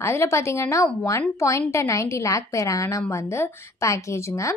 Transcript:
அதில் பார்த்தீங்கன்னா 1.90 lakh per annum வந்து பேக்கேஜுங்க.